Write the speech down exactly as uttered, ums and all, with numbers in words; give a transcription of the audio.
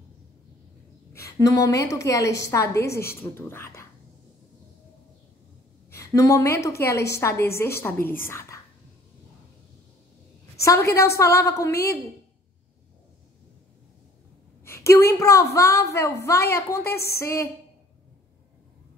No momento que ela está desestruturada. No momento que ela está desestabilizada. Sabe o que Deus falava comigo? Que o improvável vai acontecer.